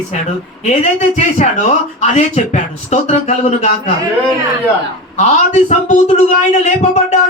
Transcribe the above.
చేశాడు. ఏదైతే చేశాడో అదే చెప్పాడు. స్తోత్రం కలుగును గాక. ఆది సంభూతుడుగా ఆయన లేపబడ్డాడు.